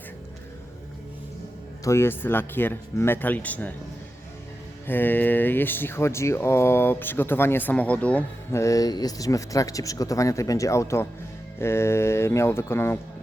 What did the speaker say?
To jest lakier metaliczny. Jeśli chodzi o przygotowanie samochodu, jesteśmy w trakcie przygotowania. Tutaj będzie auto miało wykonaną